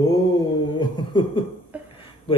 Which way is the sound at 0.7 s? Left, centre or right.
Centre.